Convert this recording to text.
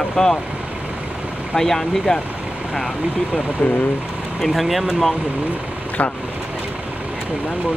ก็ พยายามที่จะหาวิธีเปิดประตู เห็นทางเนี้ยมันมองเห็น ครับ เห็นด้านบน